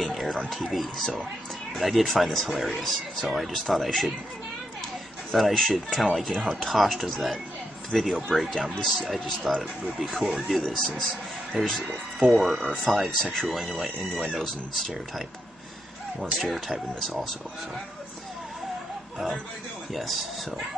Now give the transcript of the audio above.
Being aired on TV. So, but I did find this hilarious. So I just thought I should kind of like, you know how Tosh does that video breakdown. This, I just thought it would be cool to do this since there's 4 or 5 sexual innuendos and stereotype. One stereotype in this also. So, yes, so.